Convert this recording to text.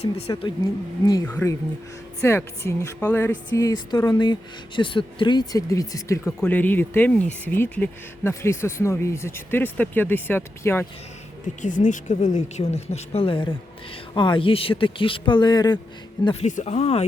71 гривні. Це акційні шпалери з цієї сторони. 630, дивіться, скільки кольорів, і темні, і світлі. На фліс основі і за 455. Такі знижки великі у них на шпалери. А, є ще такі шпалери на фліс. А,